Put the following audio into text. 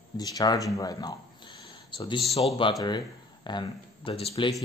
Discharging right now. So this is old battery, and the display